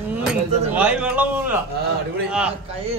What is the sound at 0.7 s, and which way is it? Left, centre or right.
A man's voice, centre.